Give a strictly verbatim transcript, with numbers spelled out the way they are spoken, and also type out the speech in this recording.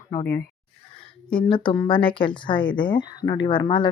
ನೋಡಿ, ಇನ್ನೂ ತುಂಬಾ ಕೆಲಸ ಇದೆ ನೋಡಿ. ವರಮಹಾಲಕ್ಷ್ಮಿ.